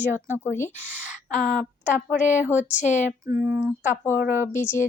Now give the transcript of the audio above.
যত্ন করি। তারপরে হচ্ছে কাপড় ভিজিয়ে।